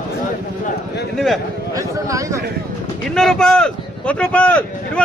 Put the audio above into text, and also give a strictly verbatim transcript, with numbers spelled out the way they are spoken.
ఎన్నివే? ఇన్నూరు రూపాయలు, పది రూపాయలు, ఇరవై.